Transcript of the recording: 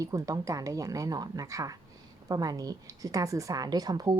ที่คุณต้องการได้อย่างแน่นอนนะคะ ประมาณนี้คือการสื่อสารด้วยคำพูด